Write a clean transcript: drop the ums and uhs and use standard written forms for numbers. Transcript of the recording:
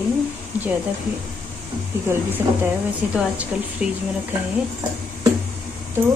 ज़्यादा भी पिघल भी सकता है। वैसे तो आजकल फ्रिज में रखा है। तो।